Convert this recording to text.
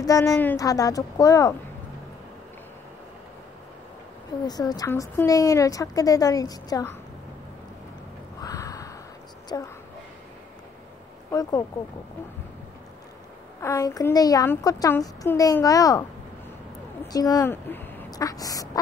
일단은 다 놔줬고요. 여기서 장수풍뎅이를 찾게 되다니 진짜. 와, 진짜. 어이구, 어이구, 어이구. 아니, 근데 이 암컷 장수풍뎅이가요, 지금,